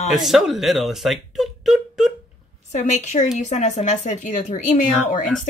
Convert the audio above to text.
It's so little. It's like, doot, doot, doot. So make sure you send us a message either through email or Instagram.